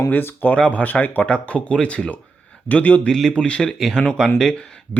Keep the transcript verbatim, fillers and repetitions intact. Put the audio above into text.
কংগ্রেস কড়া ভাষায় কটাক্ষ করেছিল। যদিও দিল্লি পুলিশের এহেন কাণ্ডে।